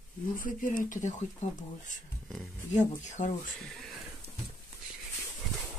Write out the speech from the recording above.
Ну, выбирай тогда хоть побольше. Яблоки хорошие.